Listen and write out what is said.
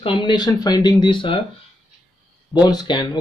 Combination finding this bone scan.